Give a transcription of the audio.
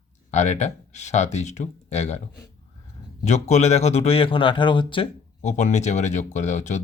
আর এটা 7:11। যোগ করলে দেখো দুটোই এখন 18 হচ্ছে, ওপর নিচে এবারে যোগ করে দাও। 14।